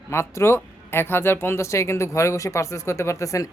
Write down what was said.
মাত্র 1050 টাকায় কিন্তু ঘরে বসে পারচেস করতে পারতেছেন।